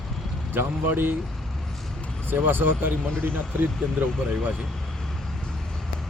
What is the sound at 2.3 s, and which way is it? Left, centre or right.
Speech, right.